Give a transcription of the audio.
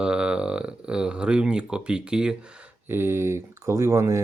Гривні, копійки. І коли вони.